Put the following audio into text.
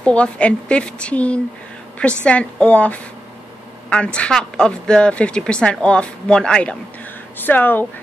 Off and 15% off on top of the 50% off one item. So